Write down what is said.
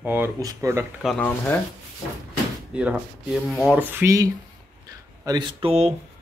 और उस प्रोडक्ट का नाम है, ये रहा, ये मॉर्फी अरिस्टो।